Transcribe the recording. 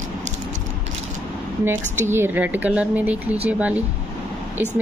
Next ये red colour में देख लीजिए बाली, इसमें।